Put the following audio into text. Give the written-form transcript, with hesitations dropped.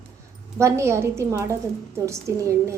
ಬನ್ನಿ, ಯಾವ ರೀತಿ ಮಾಡೋದಂತ ತೋರಿಸ್ತೀನಿ. ಎಣ್ಣೆ.